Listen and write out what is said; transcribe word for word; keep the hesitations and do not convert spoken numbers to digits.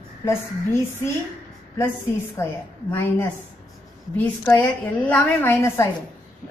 Plus B C plus C square minus B square எல்லாமே minus ஆயிடும்.